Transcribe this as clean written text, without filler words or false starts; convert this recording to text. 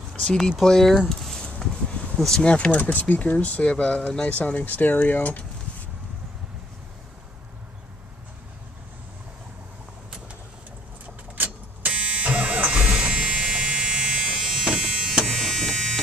CD player with some aftermarket speakers, so you have a nice sounding stereo.